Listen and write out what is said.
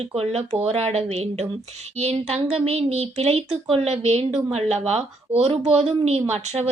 கொள்ள போராட வேண்டும். என் தங்கமே, நீ பிழைத்து கொள்ள வேண்டும் அல்லவா? ஒருபோதும் நீ மற்றவர்.